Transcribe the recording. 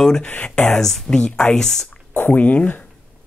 As the Ice Queen.